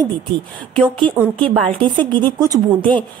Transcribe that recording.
दी थी, क्योंकि उनकी बाल्टी से गिरी कुछ बूंदें।